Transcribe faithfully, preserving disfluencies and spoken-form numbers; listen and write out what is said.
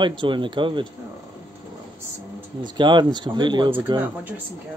During the COVID. Oh, poor old sod. His garden's completely I remember once I come out overgrown. of my dressing gown.